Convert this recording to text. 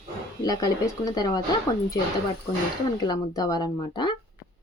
ఇలా కలిపేసుకున్న తర్వాత కొంచెం చేతితో పట్టుకొని చూస్తే మనకి ఇలా ముద్ద అవ్వాలన్నమాట.